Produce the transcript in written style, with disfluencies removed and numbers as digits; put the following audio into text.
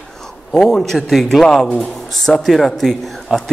On će ti glavu satirati, a ti